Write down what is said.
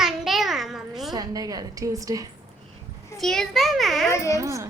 సండేనా mummy? Sunday కాదు, Tuesday. ట్యూస్డేనా?